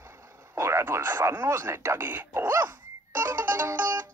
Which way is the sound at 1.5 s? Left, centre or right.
Right.